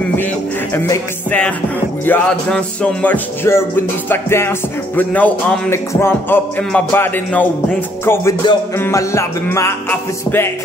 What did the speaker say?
Meet and make a stand. We all done so much during these lockdowns, but no Omicron up in my body, no room for COVID up in my lobby, my office back.